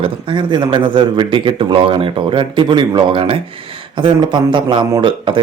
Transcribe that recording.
അങ്ങനെ നമ്മുടെ ഇന്നത്തെ ഒരു വെടിക്കെട്ട് വ്ളോഗാണ് കേട്ടോ. ഒരു അടിപൊളി വ്ളോഗാണ്. അത് നമ്മുടെ പന്ത പ്ലാമൂട്, അത്.